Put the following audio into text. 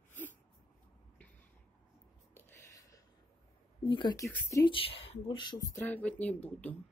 Никаких встреч больше устраивать не буду.